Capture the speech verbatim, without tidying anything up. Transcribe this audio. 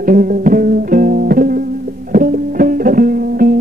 (no speech)